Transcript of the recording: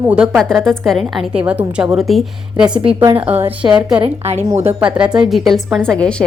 मोदक पात्रातच करेन आणि तेव्हा तुमच्याबरोबर ती रेसिपी पण शेअर करेन आणि मोदक पात्राचं डिटेल्स पण सगळे शेअर.